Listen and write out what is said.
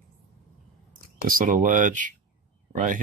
This little ledge right